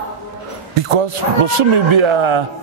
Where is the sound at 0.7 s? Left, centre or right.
Right.